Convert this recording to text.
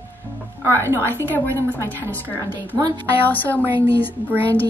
Or no, I think I wore them with my tennis skirt on day one. I also am wearing these Brandy